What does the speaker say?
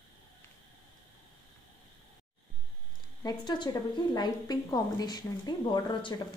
Next వచ్చేటప్పటికి light pink combination అండి. Border వచ్చేటప్పటికి.